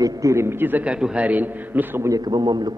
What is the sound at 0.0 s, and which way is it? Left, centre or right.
Speech, right.